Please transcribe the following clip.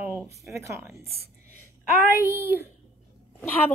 For the cons, I have a